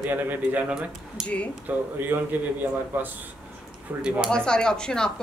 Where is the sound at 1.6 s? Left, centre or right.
Right.